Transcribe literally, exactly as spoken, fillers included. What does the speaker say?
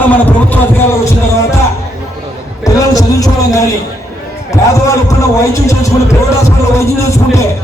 మన ప్రభుత్వ అధికారంలోకి వచ్చిన తర్వాత పిల్లలు చదివించుకోవడం కానీ, పేదవాళ్ళు ఎప్పుడైనా వైద్యం చేసుకుని, ప్రైవేట్ హాస్పిటల్లో వైద్యం చేసుకుంటే.